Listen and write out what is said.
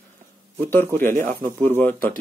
उत्तर कोरियाले आफ्नो पूर्व तटीय।